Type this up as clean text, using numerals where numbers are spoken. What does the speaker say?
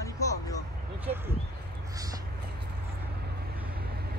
Manicomio. Non c'è più.